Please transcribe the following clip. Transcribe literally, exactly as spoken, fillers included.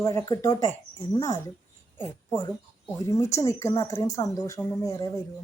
വഴക്കിട്ടോട്ടെ, എന്നാലും എപ്പോഴും ഒരുമിച്ച് നിൽക്കുന്ന അത്രയും സന്തോഷമൊന്നും വേറെ വരുമോ?